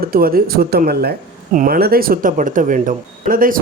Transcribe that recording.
படுத்துவது சுத்தமல்ல, மனதை சுத்தப்படுத்த வேண்டும். மனதை.